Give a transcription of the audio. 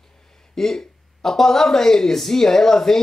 E a palavra heresia, ela vem